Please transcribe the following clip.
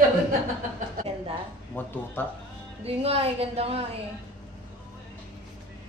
Ganda? Mukhang tuta. Hindi nga eh, ganda nga eh.